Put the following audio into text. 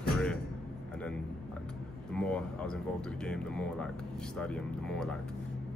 Career. And then like the more I was involved in the game, the more like you study them, the more like